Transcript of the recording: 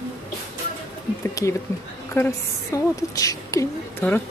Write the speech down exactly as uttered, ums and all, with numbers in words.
Вот такие вот красоточки.